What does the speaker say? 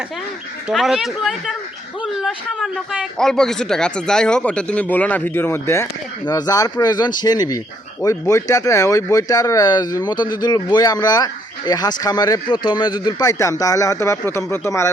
তোমার হচ্ছে বইটার মূল্য সামান্য কয়েক অল্প কিছু টাকা। আচ্ছা যাই হোক, ওটা তুমি বলো না ভিডিওর মধ্যে, যার প্রয়োজন সে নিবি। ওই বইটার মতন যদি বই আমরা এই হাঁস খামারে প্রথমে যদি পাইতাম, তাহলে হয়তো বা প্রথম প্রথম 2.5।